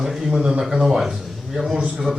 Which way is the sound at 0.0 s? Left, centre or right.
Centre.